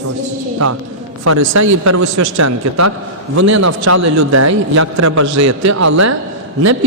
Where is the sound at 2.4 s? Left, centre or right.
Right.